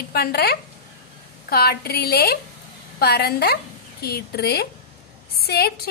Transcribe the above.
பண்றேன். காற்றிலே பறந்த கீற்று. சேற்றிலே.